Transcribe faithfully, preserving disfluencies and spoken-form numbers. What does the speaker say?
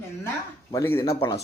என்ன? வலிக்குது, என்ன பண்ணலாம்?